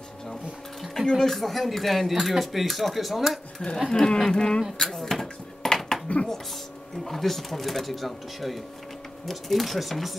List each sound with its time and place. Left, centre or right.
0.9 s speech: centre
3.9 s speech: centre
4.7 s dishes: centre
6.1 s speech: left
7.1 s speech: centre